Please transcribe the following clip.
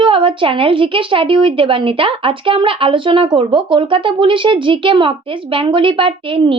To our channel GK Study with Debanwita. আজকে আমরা আলোচনা করব কলকাতা পুলিশের GK mock test Bengali part 10 নিয়ে।